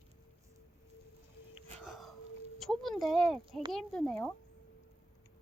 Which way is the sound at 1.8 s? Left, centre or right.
Centre.